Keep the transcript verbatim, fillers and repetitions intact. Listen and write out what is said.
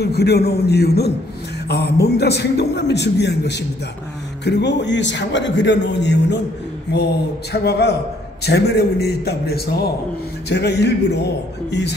그려놓은 이유는 아, 뭔가 생동감을 주기 위한 것입니다. 아. 그리고 이 사과를 그려놓은 이유는 뭐 사과가 재물의 운이 있다고 그래서 제가 일부러 이.